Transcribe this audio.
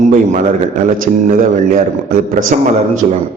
தும்பை மலர்கள் நல்லா சின்னதாக வெள்ளையாக இருக்கும். அது பிரசம் மலர்னு சொல்லுவாங்க.